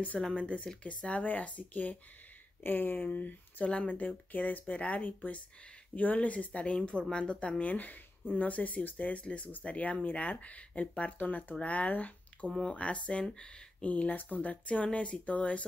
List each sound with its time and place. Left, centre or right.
0.3 s speech: left
13.8 s speech: left